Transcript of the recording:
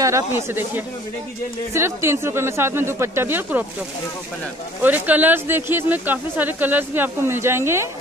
प्यारा पीस है, देखिए सिर्फ 300 रुपए में, साथ में दुपट्टा भी और क्रॉप टॉप। और कलर्स देखिए, इसमें काफी सारे कलर्स भी आपको मिल जाएंगे।